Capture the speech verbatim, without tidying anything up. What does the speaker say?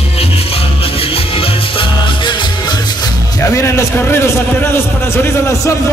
Ya vienen los corridos alterados para Sonido La Sombra.